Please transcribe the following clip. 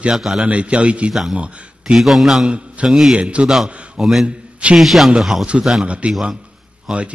遮共咱的教育局长哦，提供让陈议员知道我们七项的好处在哪个地方。好。